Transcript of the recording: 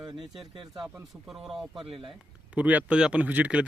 Nature केअरचा आपण super aura वापरलेला आहे. पूर्वी आत्ता जे आपण व्हिजिट केलं.